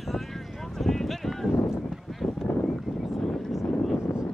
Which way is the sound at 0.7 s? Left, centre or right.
Centre.